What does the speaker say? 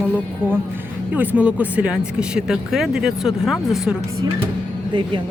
Молоко. І ось молоко селянське ще таке, 900 грам за 47,90.